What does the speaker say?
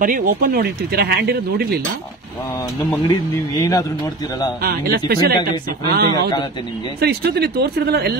ಬರೀ ಓಪನ್ ನೋಡಿರ್ತೀರ, ಹ್ಯಾಂಡ್ ಇರೋದು ನೋಡಿರ್ಲಿಲ್ಲ. ನಮ್ಮ ಅಂಗಡಿ ನೀವು ಏನಾದ್ರೂ ನೋಡ್ತೀರಲ್ಲ, ಎಲ್ಲ special items. Different ಆಗಿ ಕಾಣುತ್ತೆ ನಿಮ್ಗೆ. ಸರ್, ಇಷ್ಟೊತ್ತು ನೀವು ತೋರಿಸಿರೋದಲ್ಲ ಎಲ್ಲ.